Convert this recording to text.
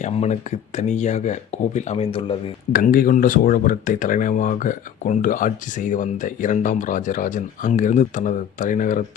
அம்மனுக்கு தனியாக கோவில் அமைந்துள்ளது. கங்கை கொண்ட சோழபுரத்தை தலைநகரமாக கொண்டு ஆட்சி செய்து வந்த இரண்டாம் ராஜராஜன் அங்கிருந்து தனது தலைநகரத்தை.